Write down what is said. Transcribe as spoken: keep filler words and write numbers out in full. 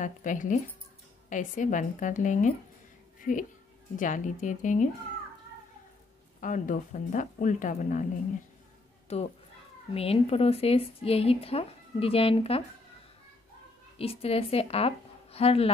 पहले ऐसे बंद कर लेंगे, फिर जाली दे देंगे और दो फंदा उल्टा बना लेंगे। तो मेन प्रोसेस यही था डिजाइन का। इस तरह से आप हर।